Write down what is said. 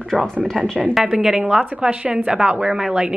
Draw some attention. I've been getting lots of questions about where my lightning